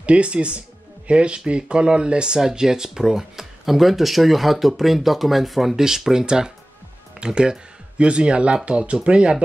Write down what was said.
This is HP Color LaserJet Pro. I'm going to show you how to print document from this printer, okay, using your laptop. To print your